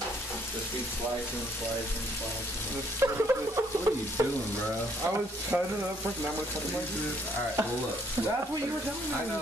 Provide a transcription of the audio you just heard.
Just be slicing, slicing, slicing. What are you doing, bro? I was cutting it up first, and I'm gonna cut it like this. All right, well look. That's what you were telling me. I know.